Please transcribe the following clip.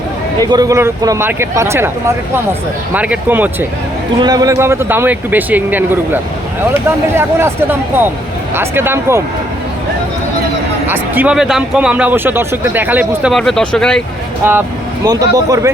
এই গরুগুলোর কোনো মার্কেট পাচ্ছে না? মার্কেট কম আছে। মার্কেট কম হচ্ছে, তুলনামূলকভাবে তো দামও একটু বেশি ইন্ডিয়ান গরুগুলোর। ওর দাম বেশি, এখন আজকে দাম কম। আজকে দাম কম। আজ কিভাবে দাম কম আমরা অবশ্য দর্শকদের দেখালে বুঝতে পারবে, দর্শকরাই মন্তব্য করবে।